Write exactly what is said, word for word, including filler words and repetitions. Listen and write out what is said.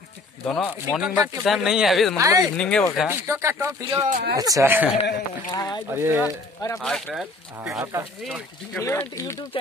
दोनों मॉर्निंग वक्त टाइम नहीं है अभी, मतलब इवनिंग के वक्त है। टिकटॉक का टॉप हीरो। अच्छा, और ये और हाँ। यूट्यूब।